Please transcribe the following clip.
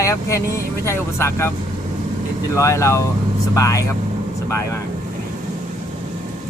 ครับแค่นี้ไม่ใช่อุปสรรคครับ engine 100เราสบายครับสบายมากแค่นี้